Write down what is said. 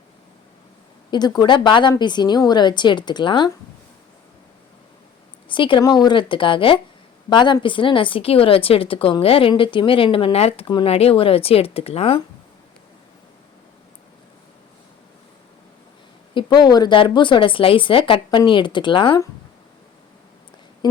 இது கூட பாதாம் பிசினியும் ஊற வச்சு எடுத்துக்கலாம். சீக்கிரமாக ஊறுறதுக்காக பாதாம் பிசினை நசுக்கி ஊற வச்சு எடுத்துக்கோங்க. ரெண்டுத்தையுமே 2 மணி நேரத்துக்கு முன்னாடியே ஊற வச்சு எடுத்துக்கலாம். இப்போது ஒரு தர்பூஸோட ஸ்லைஸை கட் பண்ணி எடுத்துக்கலாம்.